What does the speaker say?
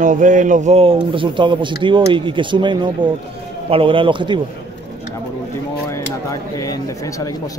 Nos den los dos un resultado positivo y que sumen, ¿no?, para lograr el objetivo. Ya por último, en ataque, en defensa el equipo.